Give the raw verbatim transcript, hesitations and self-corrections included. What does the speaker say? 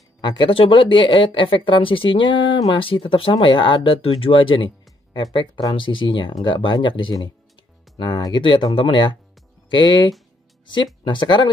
Nah, kita coba lihat di efek transisinya masih tetap sama ya, ada tujuh aja nih efek transisinya, nggak banyak di sini. Nah, gitu ya teman-teman ya. Oke, sip. Nah, sekarang